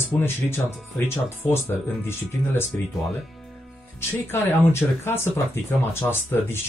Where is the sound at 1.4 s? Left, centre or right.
Left.